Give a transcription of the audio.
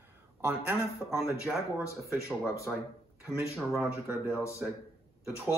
On the Jaguars' official website, Commissioner Roger Goodell said the